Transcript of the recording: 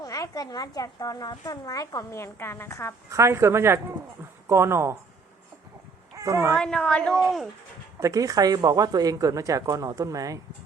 ไอ้เกิดมาจากตอนนอต้นไม้ก็เหมือนกันนะครับ ใครเกิดมาจากกอหน่อต้นไม้ กอนอลุง ตะกี้ใครบอกว่าตัวเองเกิดมาจากกอหน่อต้นไม้